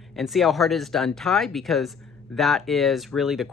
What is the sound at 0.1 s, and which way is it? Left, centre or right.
Speech, centre.